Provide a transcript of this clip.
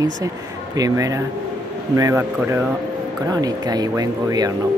XV, primera nueva crónica y buen gobierno.